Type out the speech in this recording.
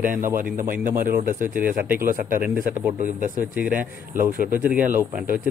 இந்த மாதிரி ஒரு ட்ரெஸ் வச்சிருக்கேன். சட்டைக்குள்ளே சட்டை 2 சட்டை போட்டு ட்ரெஸ் வச்சுக்கிறேன். லவ் ஷர்ட் வச்சிருக்கேன், லவ் பேண்ட் வச்சிருக்கேன்.